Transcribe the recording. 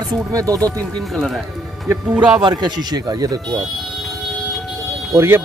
Suit में दो दो तीन तीन कलर है। ये पूरा वर्क है शीशे का, ये देखो आप। और ये।